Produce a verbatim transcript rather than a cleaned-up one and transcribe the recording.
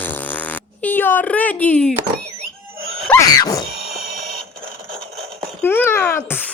Я ready. На.